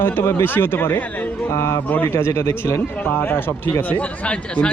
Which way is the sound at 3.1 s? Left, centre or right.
Left.